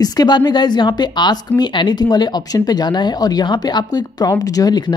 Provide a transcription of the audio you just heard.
इसके बाद में गाइज यहाँ पे ask me anything वाले ऑप्शन पे जाना है और यहाँ पे आपको एक प्रॉम्प्ट जो है लिखना।